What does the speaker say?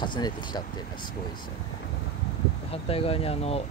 訪ねてきたっていうのはすごいですよね。反対側に。